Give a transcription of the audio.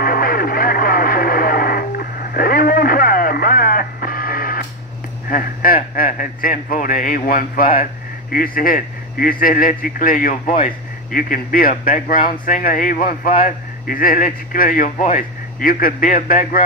Could be his background singer, though. 815, bye. 10-4 to 815. You said let you clear your voice. You can be a background singer, 815. You said let you clear your voice. You could be a background.